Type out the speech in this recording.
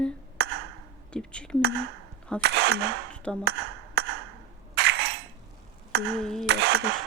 Dipçik mi? Hafif mi? Tutamak. İyi iyi arkadaşlar.